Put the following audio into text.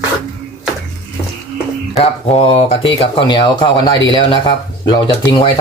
ครับพอกะทิกับข้าวเหนียวเข้ากันได้ดีแล้วนะครับ เราจะทิ้งไว้